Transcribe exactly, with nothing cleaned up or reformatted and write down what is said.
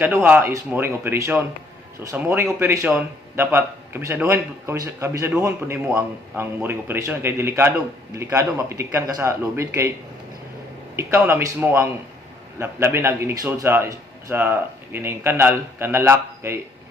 Ikaduha is mooring operation. So sa mooring operation, dapat kabisaduhon kabis- kabisaduhon pud nimo ang ang mooring operation kay delikado, delikado mapitikan ka sa lubid kay ikaw na mismo ang lab- labi nag inigsod sa sa kining kanal, kanalak kay.